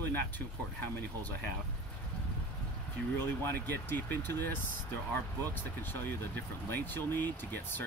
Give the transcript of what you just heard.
Really not too important how many holes I have. If you really want to get deep into this, there are books that can show you the different lengths you'll need to get certain.